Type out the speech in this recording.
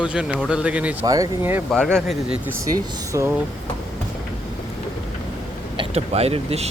জন্য হোটেল থেকে নিয়ে বার্গার কিং এ বার্গার খাইতে যেতেছি। সো একটা বাইরের দেশে।